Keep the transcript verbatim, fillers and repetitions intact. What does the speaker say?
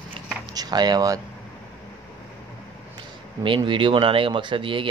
छायावाद। Main video बनाने का मकसद ये है कि।